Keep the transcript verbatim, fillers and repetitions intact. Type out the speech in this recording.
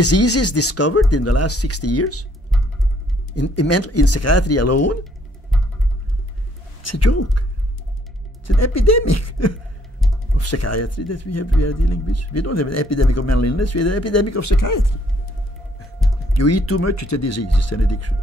Diseases discovered in the last sixty years, in, in, mental, in psychiatry alone, it's a joke. It's an epidemic of psychiatry that we have, we are dealing with. We don't have an epidemic of mental illness, we have an epidemic of psychiatry. You eat too much, it's a disease, it's an addiction.